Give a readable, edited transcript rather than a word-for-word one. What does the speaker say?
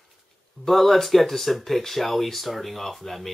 But let's get to some picks, shall we? Starting off with that main